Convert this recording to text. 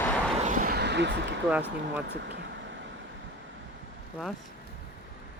Дивіться, які класні моцики. Клас.